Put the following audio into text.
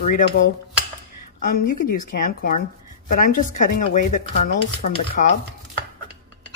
Burrito bowl. You could use canned corn, but I'm just cutting away the kernels from the cob.